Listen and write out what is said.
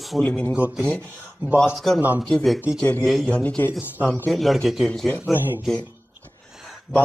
Full meaning होते हैं भास्कर नाम के व्यक्ति के लिए, यानी कि इस नाम के लड़के के लिए रहेंगे।